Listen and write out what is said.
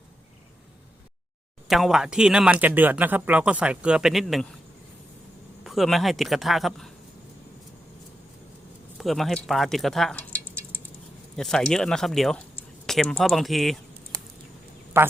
จังหวะที่น้ำมันจะเดือดนะครับ เราก็ใส่เกลือไปนิดหนึ่ง เพื่อไม่ให้ติดกระทะครับ เพื่อไม่ให้ปลาติดกระทะ อย่าใส่เยอะนะครับ เดี๋ยวเค็มเพราะบางที ปลา